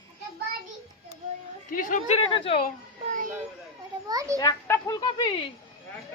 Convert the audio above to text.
কি সবজি রেখেছো? একটা ফুলকপি।